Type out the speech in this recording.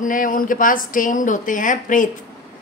उनके पास टेम्ड होते हैं प्रेत।